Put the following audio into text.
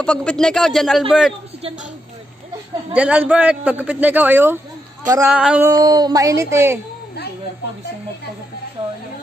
Pagupit na ikaw, John Albert. John Albert, pagupit na ikaw, ayo. Para ano, mainit eh. Gusto magpagupit sa'yo.